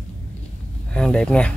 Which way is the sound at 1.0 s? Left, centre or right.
Centre.